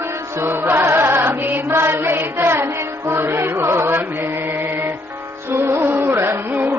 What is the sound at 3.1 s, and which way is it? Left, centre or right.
Music, right.